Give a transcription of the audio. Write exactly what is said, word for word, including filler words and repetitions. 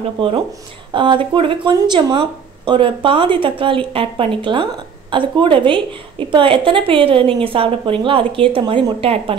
போகிறோம். அது கூடவே கொஞ்சமாக ஒரு பாதி தக்காளி ஆட் பண்ணிக்கலாம். அது கூடவே இப்போ எத்தனை பேர் நீங்கள் சாப்பிட போகிறீங்களோ அதுக்கேற்ற மாதிரி முட்டை ஆட் பண்ணி.